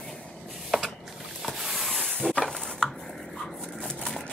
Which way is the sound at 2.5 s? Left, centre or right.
Centre.